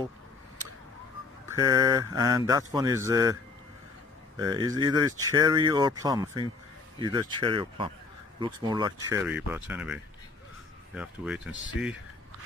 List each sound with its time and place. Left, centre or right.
1.5 s speech: centre
4.4 s speech: centre
11.0 s speech: centre